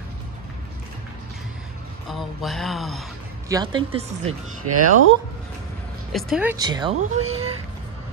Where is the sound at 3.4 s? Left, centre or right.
Centre.